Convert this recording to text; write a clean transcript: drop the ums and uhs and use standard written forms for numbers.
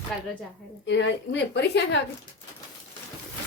કાલ રજા હે ને. મેં પરીક્ષા.